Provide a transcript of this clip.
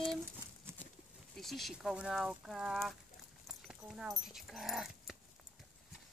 Ty jsi šikovná holka. Šikovná holčička.